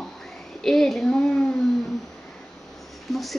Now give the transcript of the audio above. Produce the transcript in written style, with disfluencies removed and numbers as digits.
Ele não se